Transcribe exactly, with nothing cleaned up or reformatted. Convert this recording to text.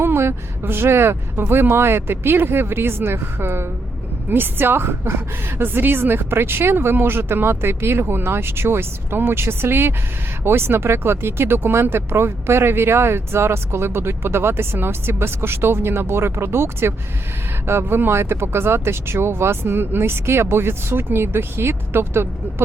Суми вже ви маєте пільги в різних е, місцях з різних причин. Ви можете мати пільгу на щось, в тому числі, ось, наприклад, які документи перевіряють зараз, коли будуть подаватися на ось ці безкоштовні набори продуктів. Е, Ви маєте показати, що у вас низький або відсутній дохід, тобто.